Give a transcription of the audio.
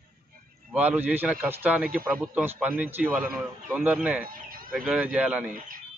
వాళ్ళు చేసిన కష్టానికి ప్రభుత్వం స్పందించి వాళ్ళను తొందరనే రెగ్యులరైజ్ చేయాలని.